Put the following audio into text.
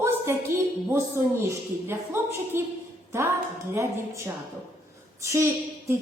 Ось такі босоніжки для хлопчиків та для дівчаток. Чи ти